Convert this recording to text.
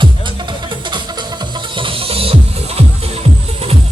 (no speech)